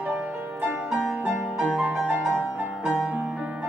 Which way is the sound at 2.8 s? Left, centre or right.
Centre.